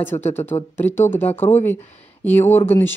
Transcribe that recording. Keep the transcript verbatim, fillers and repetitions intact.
Вот этот вот приток, да, крови, и органы.